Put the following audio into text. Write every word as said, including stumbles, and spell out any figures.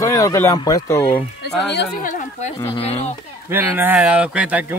Sonido que le han puesto, vos. El sonido sí se los han puesto, uh-huh. Pero... Pero no se ha dado cuenta que